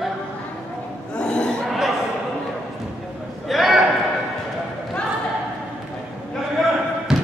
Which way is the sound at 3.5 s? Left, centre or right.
Centre.